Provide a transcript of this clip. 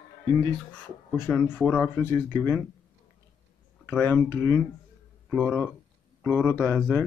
In this question, four options is given: triamterene, chlorothiazide,